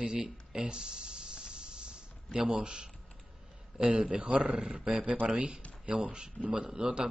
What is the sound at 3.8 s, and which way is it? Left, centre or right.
Speech, right.